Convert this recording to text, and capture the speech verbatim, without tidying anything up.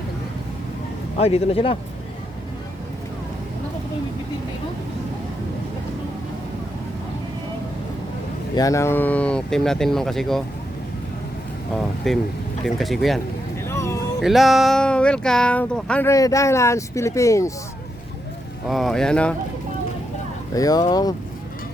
Ay, dito na sila. Yan ang team natin, mga kasiko. Oh, team. Team Kasiko yan. Hello! Hello! Welcome to Hundred Islands, Philippines. Oh, yan oh. Ito yung.